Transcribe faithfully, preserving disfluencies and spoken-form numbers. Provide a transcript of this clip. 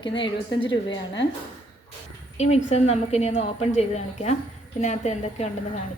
എഴുപത്തഞ്ച് രൂപയാണ്. ഈ മിക്സർ നമുക്കിനി ഒന്ന് ഓപ്പൺ ചെയ്ത് കാണിക്കാം. ഇതിനകത്ത് എന്തൊക്കെയുണ്ടെന്ന് കാണിക്കാം.